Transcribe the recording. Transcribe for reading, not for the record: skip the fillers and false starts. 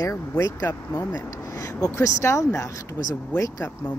Their wake-up moment. Well, Kristallnacht was a wake-up moment.